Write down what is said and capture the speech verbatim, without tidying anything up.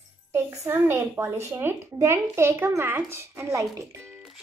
Take some nail polish in it. Then take a match and light it.